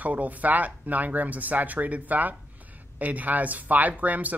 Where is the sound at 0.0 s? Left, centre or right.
Right.